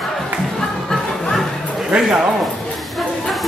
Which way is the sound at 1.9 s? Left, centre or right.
Centre.